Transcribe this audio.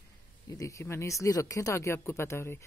ये देखिए, मैंने इसलिए रखे ताकि आपको पता रहे।